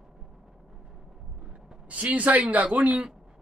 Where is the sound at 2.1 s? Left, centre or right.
Right.